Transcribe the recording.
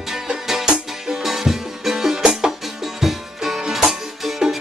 (no speech)